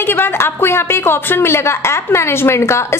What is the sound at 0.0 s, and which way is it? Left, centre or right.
A woman's voice, left.